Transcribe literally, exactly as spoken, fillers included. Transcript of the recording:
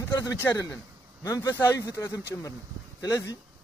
ፍጥረት ብቻ አይደለም፣ መንፈሳዊ ፍጥረትም ጭምር ነው። ስለዚህ።